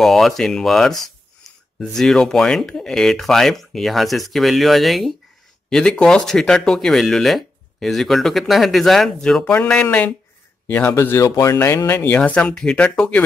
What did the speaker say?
Cos inverse 0.85, यहाँ से इसकी वैल्यू आ जाएगी। यदि cos theta 2 की वैल्यू ले is equal to कितना है डिजायर 0.99, यहाँ पे 0.99, यहाँ से हम थीटा 2 की।